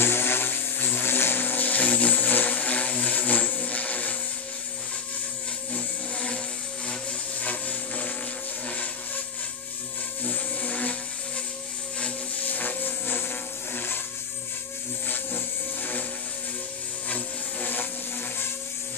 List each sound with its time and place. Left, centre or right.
0.0 s vehicle: left
5.7 s music: left
6.9 s a sound: left
10.2 s blender: left
12.4 s a sound: left
15.0 s music: left
17.1 s vehicle: left